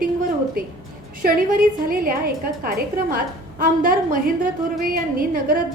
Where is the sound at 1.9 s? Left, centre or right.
Right.